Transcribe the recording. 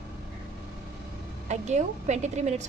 I gave 23 minutes.